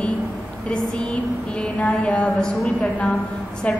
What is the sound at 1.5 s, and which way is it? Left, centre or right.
A woman's voice, centre.